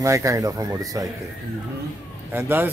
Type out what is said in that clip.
My kind of a motorcycle. And that's